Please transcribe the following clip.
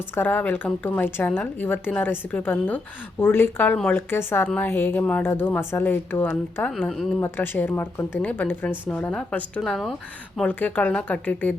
ನಮಸ್ಕಾರ, welcome to my channel. ಇವತ್ತಿನ recipe ಬಂದು ಹುರುಳಿಕಾಳು ಮೊಳಕೆ ಸಾರನ್ನ ಹೇಗೆ ಮಾಡೋದು ಮಸಾಲೆ ಇಟ್ಟು ಅಂತ ನಿಮ್ಮ ಹತ್ರ ಶೇರ್ ಮಾಡ್ಕೊತೀನಿ. ಬನ್ನಿ ಫ್ರೆಂಡ್ಸ್, ನೋಡೋಣ. ಫಸ್ಟು ನಾನು ಮೊಳಕೆ ಕಾಳನ್ನ ಕಟ್ಟಿಟ್ಟಿದ್ದೆ.